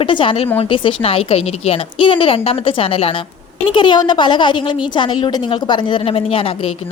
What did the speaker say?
Channel monetisation ആയി കഴിഞ്ഞിരിക്കുകയാണ്. ഇതെന്റെ രണ്ടാമത്തെ ചാനലാണ്. എനിക്കറിയാവുന്ന പല കാര്യങ്ങളും ഈ ചാനലിലൂടെ നിങ്ങൾക്ക് പറഞ്ഞു തരണമെന്ന് ഞാൻ ആഗ്രഹിക്കുന്നു.